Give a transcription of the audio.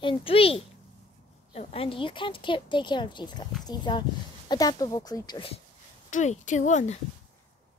In 3. Oh, and you can't take care of these guys. These are adaptable creatures. 3, 2, 1.